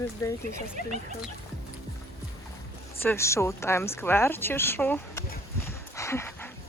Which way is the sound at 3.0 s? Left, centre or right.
Centre.